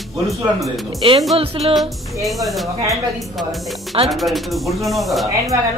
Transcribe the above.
గొలుసులు అన్నది ఏదో. ఏం గొలుసులు? ఏం గొలుసు? ఒక హ్యాండ్ బ్యాగ్ తీసుకోవాలి అంతే. హ్యాండ్ బ్యాగ్ గొలుసులు అన్నావు కదా. Hand bag.